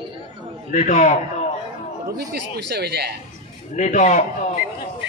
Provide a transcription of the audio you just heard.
ᱱᱤᱛᱚᱜ रवि तीस पैसा भेजा। ᱱᱤᱛᱚᱜ।